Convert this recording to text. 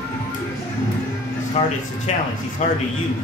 It's hard, it's a challenge. He's hard to use.